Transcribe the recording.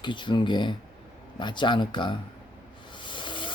주는 게 낫지 않을까.